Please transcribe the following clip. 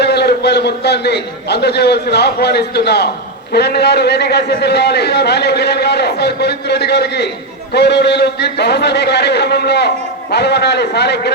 వేల రూపాయల మొత్తాన్ని అందజేయవలసిన ఆహ్వానిస్తున్నా. కిరణ్ గారు వేదిక సిద్ధం కావాలి. సాలే కిరణ్ గారు. పవిత్ర రెడ్డి గారికి గౌరవనీయులు బహుమతి కార్యక్రమంలో పాల్గొనాలి. సాలే కిరణ్.